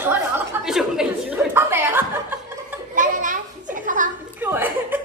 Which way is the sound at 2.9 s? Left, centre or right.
Right.